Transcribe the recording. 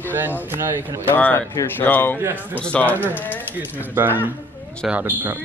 Ben, can I? All right, yo, what's up? Excuse me, Ben. Say hi to